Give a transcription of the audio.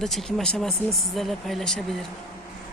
Çekim aşamasını sizlerle paylaşabilirim.